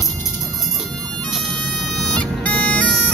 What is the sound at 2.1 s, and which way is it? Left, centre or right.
Music, left.